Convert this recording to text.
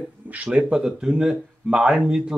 Schlepper, der dünne, Mahlmittel.